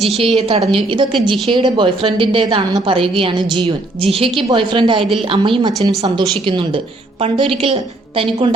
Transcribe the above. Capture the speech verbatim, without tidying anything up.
ജിഹയെ തടഞ്ഞു. ഇതൊക്കെ ജിഹയുടെ ബോയ് ഫ്രണ്ടിന്റേതാണെന്ന് പറയുകയാണ് ജിയോൻ. ജിഹയ്ക്ക് ബോയ് ഫ്രണ്ട് ആയതിൽ അമ്മയും അച്ഛനും സന്തോഷിക്കുന്നുണ്ട്. പണ്ടൊരിക്കൽ തനിക്കുണ്ടായ.